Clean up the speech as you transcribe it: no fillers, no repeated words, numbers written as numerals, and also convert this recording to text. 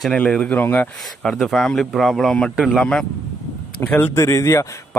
பிரச்சனையில் இருக்கிறவங்க, அடுத்து ஃபேமிலி ப்ராப்ளம் மட்டும் இல்லாமல் ஹெல்த் ரீதியாக.